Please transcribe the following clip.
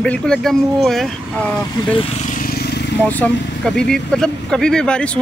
बिल्कुल एकदम वो है मौसम कभी भी, मतलब कभी भी बारिश।